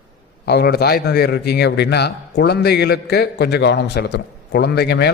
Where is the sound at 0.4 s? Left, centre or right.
Left.